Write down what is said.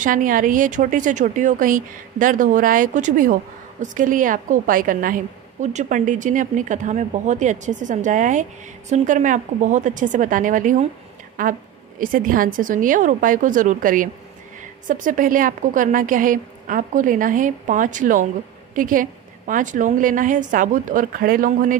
परेशानी आ रही है, छोटी से छोटी हो, कहीं दर्द हो रहा है, कुछ भी हो, उसके लिए आपको उपाय करना है। पूज्य पंडित जी ने अपनी कथा में बहुत ही अच्छे से समझाया है, सुनकर मैं आपको बहुत अच्छे से बताने वाली हूँ। आप इसे ध्यान से सुनिए और उपाय को ज़रूर करिए। सबसे पहले आपको करना क्या है, आपको लेना है 5 लौंग, ठीक है, 5 लौंग लेना है, साबुत और खड़े लौंग होने।